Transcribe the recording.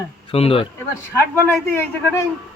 সুন্দর। এবার শার্ট বানাইতে এই জায়গাটাই।